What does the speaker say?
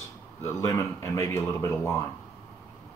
The lemon and maybe a little bit of lime.